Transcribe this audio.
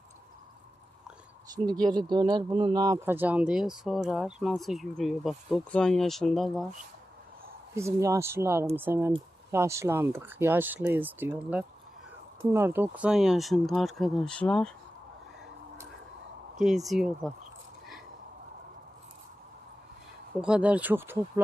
Şimdi geri döner, bunu ne yapacağım diye sorar. Nasıl yürüyor bak, 90 yaşında var. Bizim yaşlılarımız hemen yaşlandık, yaşlıyız diyorlar. Bunlar 90 yaşında arkadaşlar. Geziyorlar. O kadar çok topla.